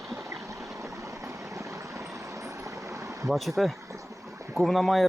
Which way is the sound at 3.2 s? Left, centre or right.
Centre.